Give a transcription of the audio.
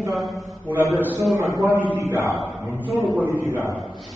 Una persona qualificata, non solo qualificata,